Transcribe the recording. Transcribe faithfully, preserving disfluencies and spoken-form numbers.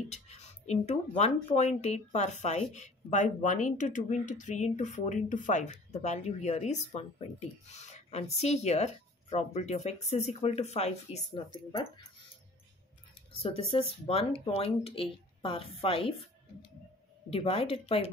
Into one point eight power five by one into two into three into four into five. The value here is one twenty. And see here, probability of x is equal to five is nothing but, so this is one point eight power five divided by